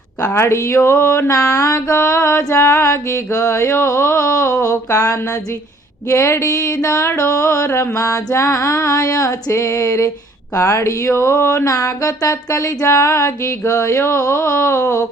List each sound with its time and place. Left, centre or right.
0.3 s music: left